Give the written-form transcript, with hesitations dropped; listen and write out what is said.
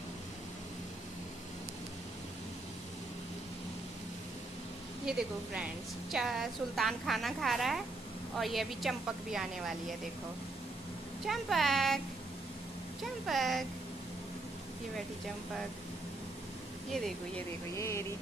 ये देखो फ्रेंड्स, सुल्तान खाना खा रहा है और ये अभी चंपक भी आने वाली है। देखो चंपक, चंपक, ये बैठी चंपक, ये देखो, ये देखो, ये रही।